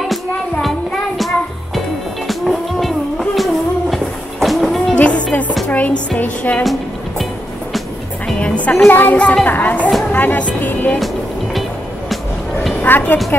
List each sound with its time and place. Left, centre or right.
2.2 s music: centre
3.9 s train: centre
4.9 s music: left
5.7 s speech: left
6.6 s music: centre
8.4 s music: left
8.8 s speech: left
9.1 s a child's voice: left
9.5 s speech: left
10.6 s music: left
12.8 s speech: left